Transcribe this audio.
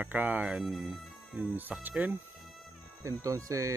Acá en Sach'en. Entonces.